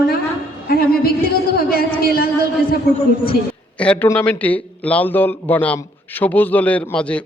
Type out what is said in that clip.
আর আমি ব্যক্তিগতভাবে আজকে লাল দলকে সাপোর্ট করছি। এ টুর্নামেন্টে লাল দল বনাম সবুজ দলের মাঝে।